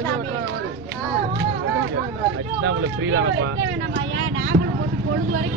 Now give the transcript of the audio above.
சின்ன ஃப்ரீ தானப்பா. வேணாம் ஐயா, நாங்களும் போட்டு பொழுது வரைக்கும்.